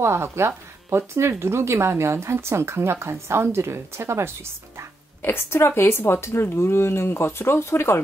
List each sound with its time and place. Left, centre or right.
0.0 s speech: right
5.2 s speech: left